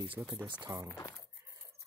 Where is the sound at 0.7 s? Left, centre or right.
Right.